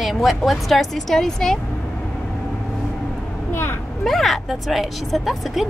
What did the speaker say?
Name. What's Darcy's daddy's name? Matt. Matt, that's right. She said that's a good